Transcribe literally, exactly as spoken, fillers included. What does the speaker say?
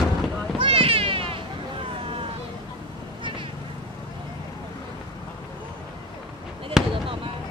那个女的妈妈。